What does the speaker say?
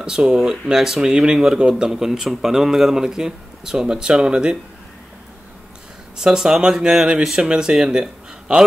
So maximum evening వరకు వద్దాం, కొంచెం పని ఉంది కదా మనకి. సో మధ్యాహ్నం అనేది సార్ సామాజిక న్యాయం అనే విషయం మీద చేయండి.